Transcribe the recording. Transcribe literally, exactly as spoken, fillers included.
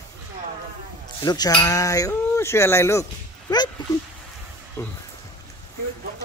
ลูกชายโอ้ชื่ออะไรลูก